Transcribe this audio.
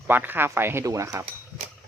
วัดค่าไฟให้ดูนะครับ